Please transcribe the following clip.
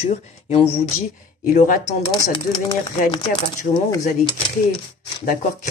Et on vous dit, il aura tendance à devenir réalité à partir du moment où vous allez créer, d'accord?